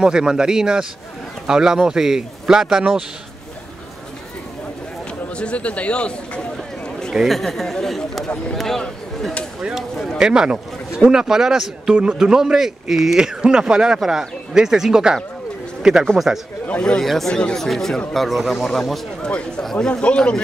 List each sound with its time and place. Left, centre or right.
0.0 s speech: centre
5.3 s a sound: left
7.2 s speech: centre
9.6 s speech: centre
11.9 s speech: right
17.0 s speech: centre
17.3 s speech: centre
17.6 s speech: centre
18.7 s speech: centre
19.2 s a man's voice: centre
19.6 s speech: centre
19.9 s a man's voice: left